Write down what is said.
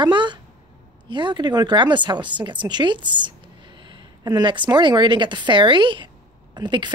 Grandma? Yeah, we're going to go to Grandma's house and get some treats. And the next morning, we're going to get the ferry. And the big